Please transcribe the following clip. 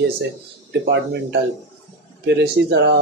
है डिपार्टमेंटल। फिर इसी तरह।